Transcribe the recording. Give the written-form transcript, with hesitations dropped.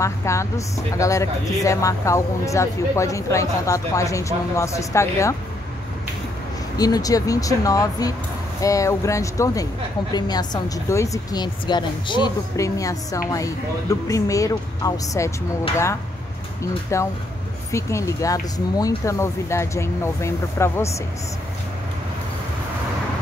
Marcados. A galera que quiser marcar algum desafio pode entrar em contato com a gente no nosso Instagram. E no dia 29 é o grande torneio, com premiação de 2.500 garantido, premiação aí do primeiro ao sétimo lugar. Então fiquem ligados, muita novidade aí em novembro para vocês.